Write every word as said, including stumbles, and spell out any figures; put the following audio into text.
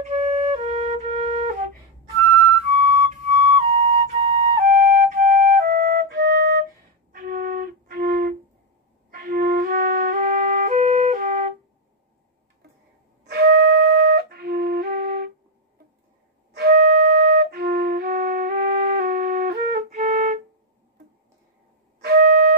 (no speech)